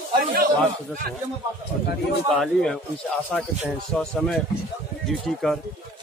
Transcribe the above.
Ward सदस्य हैं और जितने भी बहाली हैं उनसे आशा करते हैं ससमय ड्यूटी कर।